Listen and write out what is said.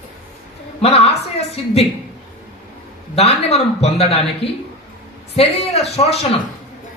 మన ఆశయ సిద్ధి, దాన్ని మనం పొందడానికి శరీర శోషణం.